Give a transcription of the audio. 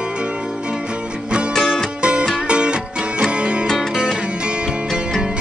(no speech)